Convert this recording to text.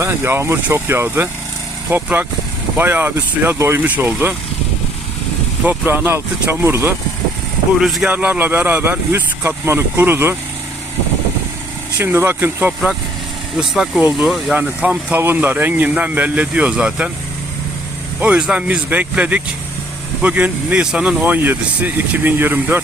Yağmur çok yağdı. Toprak bayağı bir suya doymuş oldu. Toprağın altı çamurdu. Bu rüzgarlarla beraber üst katmanı kurudu. Şimdi bakın toprak ıslak olduğu, yani tam tavında renginden belli ediyor zaten. O yüzden biz bekledik. Bugün Nisan'ın 17'si 2024.